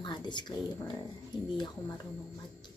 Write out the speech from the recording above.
Ha, disclaimer, hindi ako marunong mag.